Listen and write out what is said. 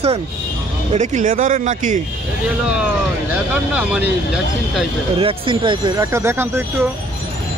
এটা কি লেদারের নাকি? এটি হলো লেদার না, মানে র্যাক্সিন টাইপের। র্যাক্সিন টাইপের। একটা দেখান তো একটু।